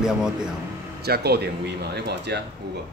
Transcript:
黏予牢。这固定位嘛，你看这有无？